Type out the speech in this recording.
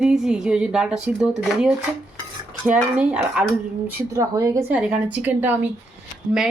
দিয়েছি কি ওই যে ডালটা সিদ্ধ হতে দেরি হচ্ছে, খেয়াল নেই। আর আলু সিদ্ধটা হয়ে গেছে। আর এখানে চিকেনটা আমি।